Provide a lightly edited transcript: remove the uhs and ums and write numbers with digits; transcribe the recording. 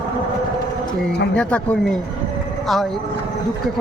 এই নেতাকর্মী দুঃখে।